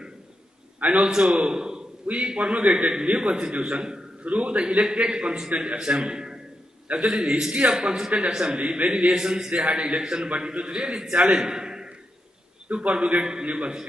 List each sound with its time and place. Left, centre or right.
0.7 s a man's voice: right
1.1 s a man's voice: right
3.2 s a man's voice: right
3.5 s a man's voice: right
9.1 s a man's voice: centre
9.5 s a man's voice: right
11.3 s a sound: centre
12.6 s a man's voice: right